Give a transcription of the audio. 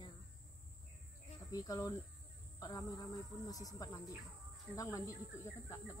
Tapi kalau ramai-ramai pun masih sempat mandi. Tentang mandi gitu ya kan, Kak? Nggak.